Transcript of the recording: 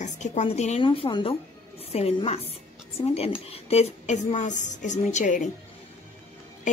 Que cuando tienen un fondo se ven más, ¿sí me entienden? Entonces es muy chévere.